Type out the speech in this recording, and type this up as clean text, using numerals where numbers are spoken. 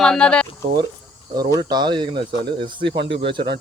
വന്നത്. Road tar ചെയ്യുന്നത് വെച്ചാൽ SC fund ഉപയോഗിച്ചിട്ടാണ്.